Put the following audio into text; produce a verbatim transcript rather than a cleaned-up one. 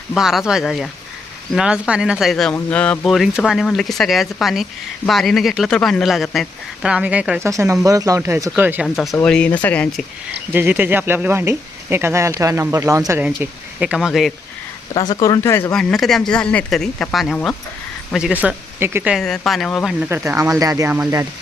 बाराच वाजायच्या. नळाचं पाणी नसायचं. मग बोरिंगचं पाणी म्हटलं की सगळ्याचं पाणी बारीनं घेतलं तर भांडणं लागत नाहीत. तर आम्ही काय करायचो, असं नंबरच लावून ठेवायचो कळशांचं, असं वळीनं सगळ्यांची, जे जे त्याची आपली आपली भांडी एका जागेला ठेवा, नंबर लावून सगळ्यांची एकामागं एक. तर असं करून ठेवायचं. भांडणं कधी आमची झाली नाहीत कधी त्या पाण्यामुळं. म्हणजे कसं, एक एक पाण्यामुळं भांडणं करतात, आम्हाला द्या आधी, आम्हाला द्या आधी.